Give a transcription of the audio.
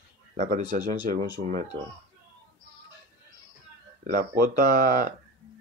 La cotización según su método. La cuota.